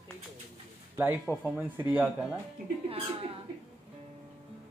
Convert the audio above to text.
Live performance रिया का ना। हाँ।